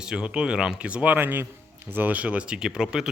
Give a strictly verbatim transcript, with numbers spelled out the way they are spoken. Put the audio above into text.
Всі готові, рамки зварені. Залишилось тільки пропиточка.